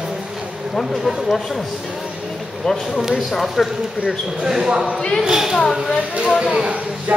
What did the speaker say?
Want to go to washroom? Washroom is after 2 periods only. Please, sir, let me go now.